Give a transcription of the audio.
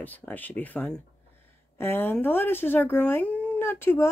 That should be fun. And the lettuces are growing not too